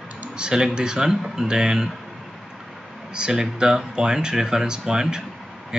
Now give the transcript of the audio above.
Select this one, then select the point, reference point.